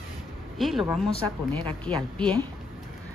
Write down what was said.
Y lo vamos a poner aquí al pie.